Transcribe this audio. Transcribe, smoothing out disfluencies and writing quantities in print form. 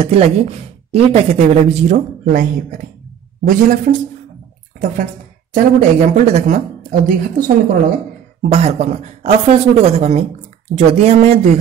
ସେଥିଲାଗି ଏଟା କେତେବେଲେ ବି 0 ନାଇଁ ହେଇପାରେ। ବୁଝିଲା ଫ୍ରେଣ୍ଡସ୍? ତ ଫ୍ରେଣ୍ଡସ୍, ଚାଲ ଗୋଟେ ଏକ୍ଜାମ୍ପଲଟେ ଦେଖମା ଆଉ ଦ୍ୱିଘାତ ସମୀକରଣକେ ବାହାର କର୍ମା। ଆଉ ଫ୍ରେଣ୍ଡସ୍, ଗୋଟେ କଥା କହେମି, ଯଦି ଆମେ ଦୁଇ